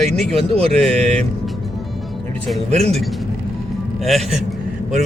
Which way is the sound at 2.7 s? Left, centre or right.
Right.